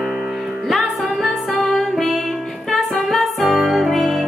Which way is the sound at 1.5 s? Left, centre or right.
Centre.